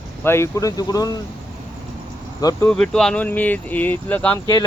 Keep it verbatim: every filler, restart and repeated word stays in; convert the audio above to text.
बा इकडून तिकडून गट्टू बिट्टू आणून मी इथलं काम केलं.